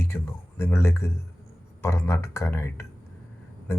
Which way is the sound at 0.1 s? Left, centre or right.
Centre.